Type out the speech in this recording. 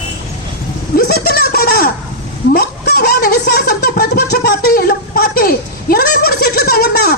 విసురుతున్నా కూడా మొక్కవోని విశ్వాసంతో ప్రతిపక్ష పార్టీ 23 సీట్లతో ఉన్న.